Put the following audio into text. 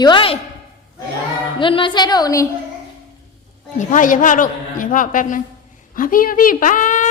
ย้ย เงินมาใช้ลูกนี่ อย่าพ่ออย่าพ่อลูกอย่าพ่อแป๊บนึง มาพี่มาพี่ป้า